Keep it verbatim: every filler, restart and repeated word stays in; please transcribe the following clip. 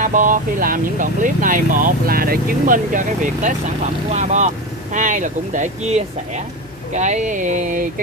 Bo khi làm những đoạn clip này, một là để chứng minh cho cái việc test sản phẩm của Abo, hai là cũng để chia sẻ cái cái.